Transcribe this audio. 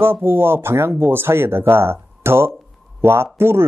결과보어와 방향보어 사이에다가 the와 뿔을.